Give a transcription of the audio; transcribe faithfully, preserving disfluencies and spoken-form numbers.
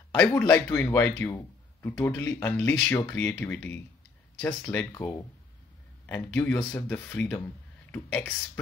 I would like to invite you to totally unleash your creativity. Just let go and give yourself the freedom to express.